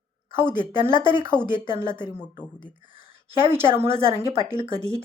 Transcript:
खाऊ देत त्यांना तरी, खाऊ देत त्यांना तरी, मोठं होऊ देत. ह्या विचारामुळे जरांगे पाटील कधीही.